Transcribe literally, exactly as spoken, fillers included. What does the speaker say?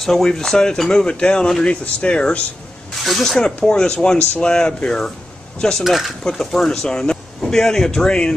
So we've decided to move it down underneath the stairs. We're just gonna pour this one slab here, just enough to put the furnace on. And then we'll be adding a drain.